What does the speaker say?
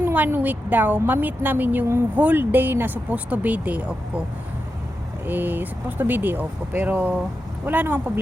One week daw, ma-meet namin yung whole day na supposed to be day off ko. Eh, supposed to be day off ko. Pero wala namang problema.